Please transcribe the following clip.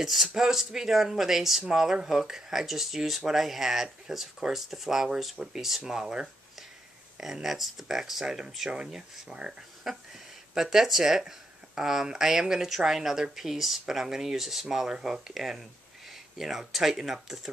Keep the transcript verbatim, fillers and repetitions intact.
It's supposed to be done with a smaller hook. I just used what I had because, of course, the flowers would be smaller. And that's the back side I'm showing you. Smart. But that's it. Um, I am gonna try another piece, but I'm gonna use a smaller hook and, you know, tighten up the thread.